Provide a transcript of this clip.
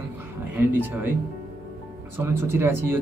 Handy छ है। सो मैले सोचिरहेको छु यो।